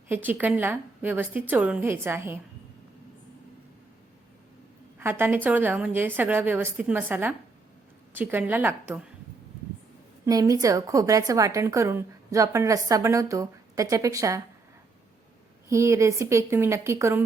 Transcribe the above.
हे चिकनला व्यवस्थित चोळून घ्यायचं आहे. हाताने चोळलं म्हणजे सगळं व्यवस्थित मसाला चिकनला लागतो. नेहमीचं खोबऱ्याचं वाटण करून जो आपण रस्सा बनवतो त्याच्यापेक्षा ही रेसिपी एक तुम्ही नक्की करून.